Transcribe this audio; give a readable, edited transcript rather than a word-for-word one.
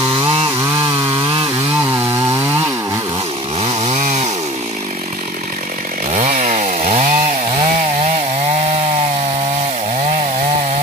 (no speech)